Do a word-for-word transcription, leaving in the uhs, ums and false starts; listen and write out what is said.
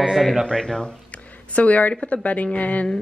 I'll set it up right now. So we already put the bedding in.